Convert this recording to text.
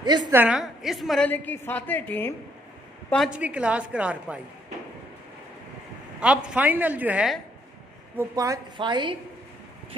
इस तरह इस मरहले की फातेह टीम पाँचवीं क्लास करार पाई। अब फाइनल जो है वो 5।